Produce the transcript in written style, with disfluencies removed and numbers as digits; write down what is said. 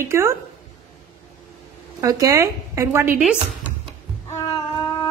Good. Okay, and what is this?